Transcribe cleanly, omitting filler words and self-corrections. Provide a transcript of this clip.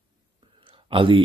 Ali.